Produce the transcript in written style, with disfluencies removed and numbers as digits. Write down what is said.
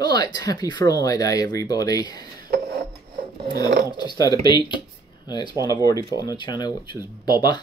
Right, happy Friday everybody. I've just had a beak. It's one I've already put on the channel, which was Bobber.